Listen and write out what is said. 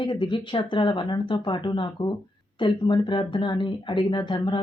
దివ్యక్షేత్రాల వర్ణనతో పాటు నాకు తెలుపమని ప్రార్థన అని అడిగిన ధర్మరాజు.